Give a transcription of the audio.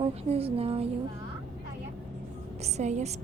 Ох, не знаю. Все, я.